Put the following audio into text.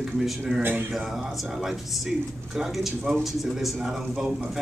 Commissioner, and I said, I'd like to see, could I get your votes? He said, listen, I don't vote. My